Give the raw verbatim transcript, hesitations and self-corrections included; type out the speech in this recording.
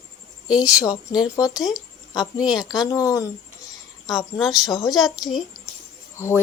এই স্বপ্নের পথে আপনি একা নন, আপনার সহযাত্রী হয়ে।